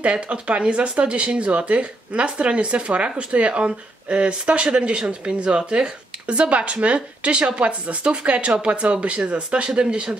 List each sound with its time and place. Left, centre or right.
0.0 s speech: right